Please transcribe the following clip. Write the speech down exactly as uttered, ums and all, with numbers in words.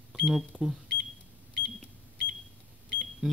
Кнопку.